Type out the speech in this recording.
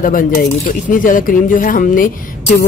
बन जाएगी। तो इतनी ज़्यादा क्रीम जो है हमने फिर वो।